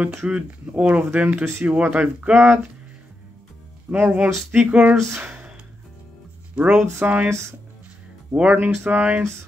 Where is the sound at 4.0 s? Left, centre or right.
Right.